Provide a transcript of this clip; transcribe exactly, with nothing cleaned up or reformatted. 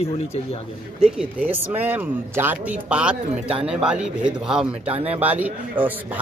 होनी चाहिए आगे। देखिए, देश में जाति पात मिटाने वाली, भेदभाव मिटाने वाली और।